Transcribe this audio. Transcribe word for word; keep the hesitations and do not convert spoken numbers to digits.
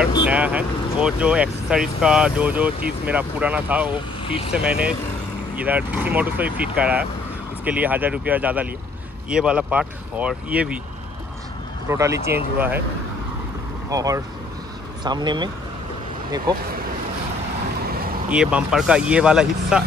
नया है। वो जो एक्सेसरीज का जो जो चीज़ मेरा पुराना था वो फिर से मैंने इधर पीसी मोटर्स से ही फिट कराया, इसके लिए हज़ार रुपया ज़्यादा लिया। ये वाला पार्ट और ये भी टोटली चेंज हुआ है। और सामने में देखो ये बम्पर का ये वाला हिस्सा।